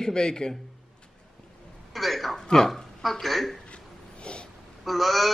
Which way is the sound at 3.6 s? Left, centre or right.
Left.